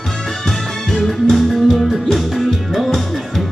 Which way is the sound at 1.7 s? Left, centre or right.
Centre.